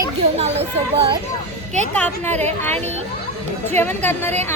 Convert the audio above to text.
Cake घेऊन आलोय सोबत, केक कापणार आहे आणि जेवण करणार आहे.